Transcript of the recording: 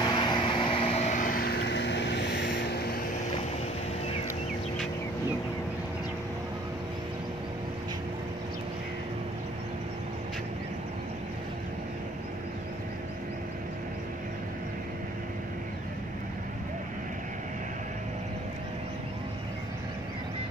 (no speech)